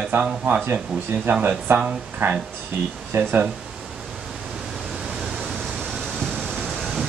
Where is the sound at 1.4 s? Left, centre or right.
Right.